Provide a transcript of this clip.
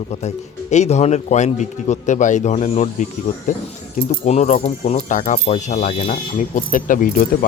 কথায় এই ধরনের কয়েন বিক্রি করতে বা এই ধরনের নোট বিক্রি করতে কিন্তু কোনো রকম কোনো টাকা পয়সা লাগে না। আমি প্রত্যেকটা ভিডিওতে।